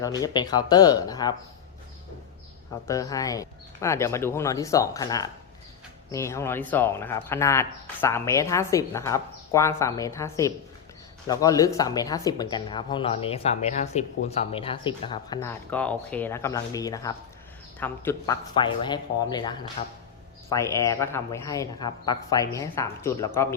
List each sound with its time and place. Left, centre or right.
0.0 s speech: centre
2.8 s speech: centre